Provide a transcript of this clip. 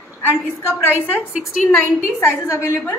And इसका price है 1690। Sizes available.